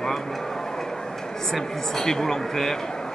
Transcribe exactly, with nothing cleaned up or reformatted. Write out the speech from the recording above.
Simplicité volontaire.